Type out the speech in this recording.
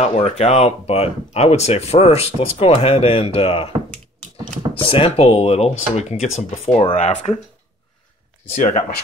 Work out, but I would say first, let's go ahead and sample a little so we can get some before or after. You see, I got my